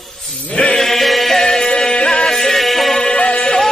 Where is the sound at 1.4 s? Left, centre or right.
Centre.